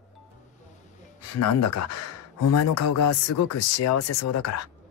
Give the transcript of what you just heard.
なんだかお前の顔がすごく幸せそうだから。